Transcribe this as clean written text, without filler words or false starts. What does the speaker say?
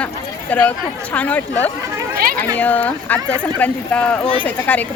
तर खूप छान वाटलं आणि आजचा संक्रांतीचा व्यवसायाचा कार्यक्रम.